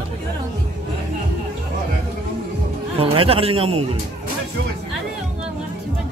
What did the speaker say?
རའི་ཏ་ག་རེ་མངར་མོ་འོང་གི་རེད།